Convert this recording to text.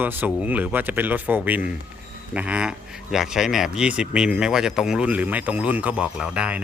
ตัวสูงหรือว่าจะเป็นรถ four wheel นะฮะอยากใช้แหนบ 20 มิลไม่ว่าจะตรงรุ่นหรือไม่ตรงรุ่นก็บอกเราได้